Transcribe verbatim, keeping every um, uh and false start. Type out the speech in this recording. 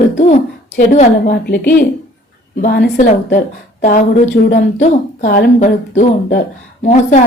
చెడు అలవాట్లకి బానిసలు అవుతారు. తాగుడు, జూదంతో కాలం గడుపుతూ ఉంటారు. మోసాలు.